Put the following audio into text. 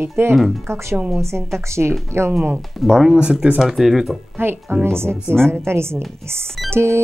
いて、各小問選択肢4問。場面が設定されていると。はい、場面設定されたリスニングです。